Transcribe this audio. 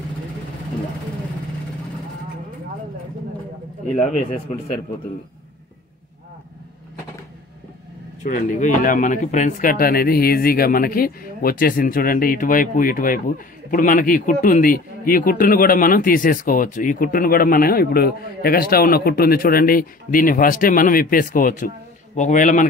ఇలా వేసేసుకుంటే సరిపోతుంది. చూడండి, ఇలా మనకి ఫ్రెంచ్ కట్ అనేది ఈజీగా మనకి వచ్చేసింది. చూడండి, ఇటువైపు ఇటువైపు. ఇప్పుడు మనకి ఈ కుట్టు ఉంది, ఈ కుట్టును కూడా మనం తీసేసుకోవచ్చు. ఈ కుట్టును కూడా మనం ఇప్పుడు ఎక్స్ట్రా ఉన్న కుట్టు ఉంది చూడండి, దీన్ని ఫస్టే మనం విప్పేసుకోవచ్చు. ఒకవేళ మనకి